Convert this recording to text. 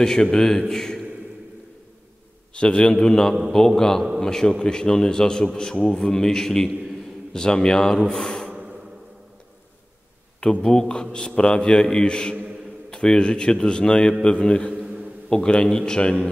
Się być. Ze względu na Boga ma się określony zasób słów, myśli, zamiarów. To Bóg sprawia, iż Twoje życie doznaje pewnych ograniczeń.